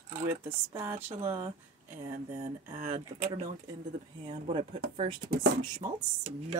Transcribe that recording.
With the spatula, and then add the buttermilk into the pan. What I put first was some schmaltz, some